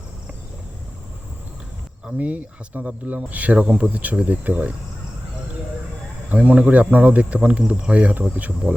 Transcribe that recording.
আমি হাসনাত আবদুল্লাহ সেরকম প্রতিচ্ছবি দেখতে পাই। আমি মনে করি আপনারাও দেখতে পান, কিন্তু ভয়ে হয়তো কিছু বলেন।